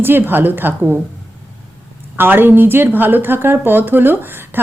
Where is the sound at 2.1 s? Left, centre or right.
Right.